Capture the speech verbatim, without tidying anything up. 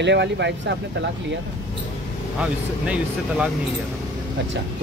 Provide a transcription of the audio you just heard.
पहले वाली वाइफ से आपने तलाक लिया था? हाँ, इससे नहीं, इससे तलाक नहीं लिया था। अच्छा।